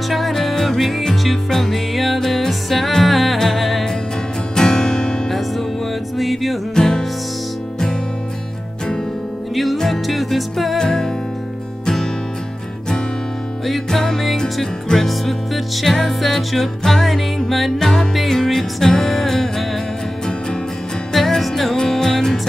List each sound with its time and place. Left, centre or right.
0.1 s music: centre
4.6 s music: centre
6.1 s music: centre
6.7 s music: centre
9.8 s music: centre
10.8 s music: centre
13.8 s music: centre
21.1 s music: centre